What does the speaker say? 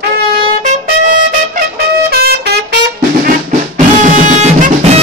(no speech)